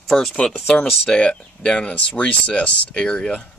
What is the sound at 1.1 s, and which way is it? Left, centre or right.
Speech, left.